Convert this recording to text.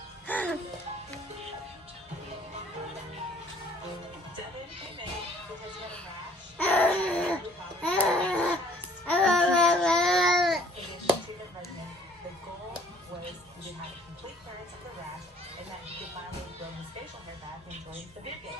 Devin came in because he had a rash. The goal was he would have a complete clearance of the rash and that he could finally grow his facial hair back and join the beard gang.